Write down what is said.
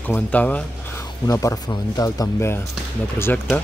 Comentava, una part fonamental també del projecte.